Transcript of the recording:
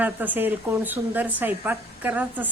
असेल, कोण सुंदर स्वयंपाक करत.